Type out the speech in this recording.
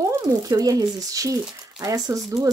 Como que eu ia resistir a essas duas?